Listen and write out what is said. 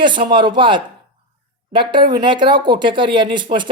समारोपात doctor Vinayakrao Kothekar यांनी स्पष्ट.